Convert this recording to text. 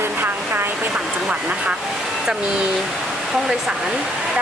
ดินทางไกลไปต่างจังหวัดนะคะ จะมีห้องโดยสาร